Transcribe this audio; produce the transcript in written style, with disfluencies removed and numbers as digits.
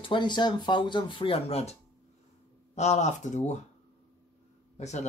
27,300. That'll have to do. I said.